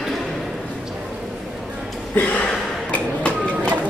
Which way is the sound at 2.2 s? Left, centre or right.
Left.